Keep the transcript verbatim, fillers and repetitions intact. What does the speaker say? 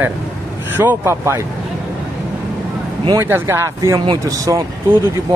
Show, papai. Muitas garrafinhas, muito som, tudo de bom.